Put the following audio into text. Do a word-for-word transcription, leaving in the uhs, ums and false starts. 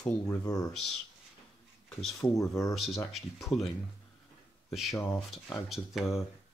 Full reverse, because full reverse is actually pulling the shaft out of the